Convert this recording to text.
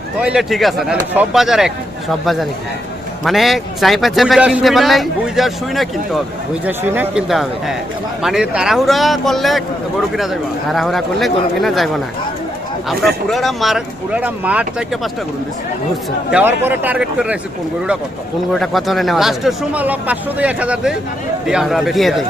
তাইলে ঠিক আছে, নাহলে সব বাজার এক। সব বাজারে কি মানে চাইপা চাইপা কিনতে পারলেই বুঝা শুই না কিনতে হবে। বুঝা শুই না কিনতে হবে। হ্যাঁ, মানে তাড়াহুড়া করলে গরু কিনা যাবে না। তাড়াহুড়া করলে গরু কিনা যাইব না। আমরা পুরাটা মাঠ চারটা পাঁচটা গরু দিচ্ছি, ঘুরছে। দেওয়ার পরে টার্গেট করে রাখছি কোন গরুটা কত, কোন গরুটা কত হলে নেওয়া যাবে। লাস্টের সময় 500 দেই, 1000 দেই, দিয়ে আমরা দিয়ে দেই।